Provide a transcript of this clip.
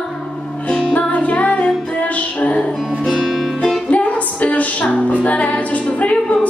Но еле дышит, не спеша, повторяйте, что в рифму.